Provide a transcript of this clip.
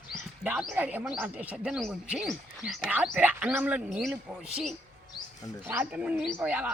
Doctor గారు ఏమన్నా అంటే సజ్జనం గురించి రాత్రి అన్నంలో నీళ్లు పోసి, రాత్రి నీళ్ళు పోయాలా?